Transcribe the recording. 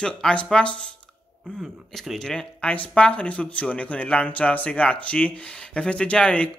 A spasso riesco a leggere? A spasso l'istruzione con il lancia Segacci per festeggiare.